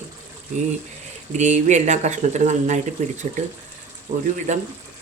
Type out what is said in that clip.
ഈ ഗ്രേവി എല്ലാം കഷ്ണത്തിന് നന്നായിട്ട് പിടിച്ചിട്ട് ഒരുവിധം.